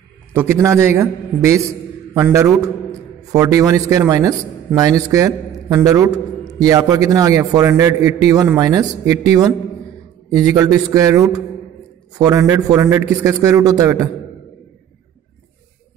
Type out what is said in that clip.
तो कितना आ जाएगा base under root 41 square minus 9 square under root, ये आपका कितना आ गया 481 minus 81 is equal to square root 400, 400 किसका स्क्वायर रूट होता है बेटा?